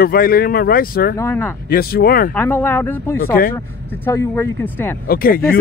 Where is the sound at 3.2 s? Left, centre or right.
Left.